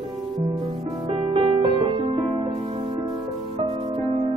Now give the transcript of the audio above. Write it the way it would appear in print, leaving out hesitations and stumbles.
(no speech)